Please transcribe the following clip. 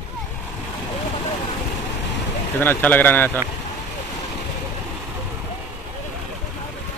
कितना अच्छा लग रहा है ना ऐसा।